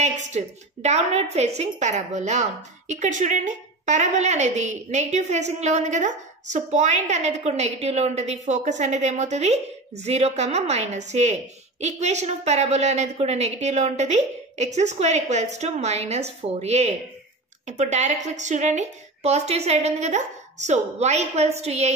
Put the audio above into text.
Next downward facing parabola. ఇక్కడ చూడండి, parabola అనేది నెగిటివ్ ఫేసింగ్లో ఉంది కదా, సో పాయింట్ అనేది కూడా నెగిటివ్లో ఉంటుంది. ఫోకస్ అనేది ఏమవుతుంది? 0, -a. Equation of parabola అనేది కూడా నెగిటివ్లో ఉంటుంది. X square equals to -4a. ఇప్పుడు డైరెక్ట్రిక్స్ చూడండి, పాజిటివ్ సైడ్ ఉంది కదా, so y equals to a.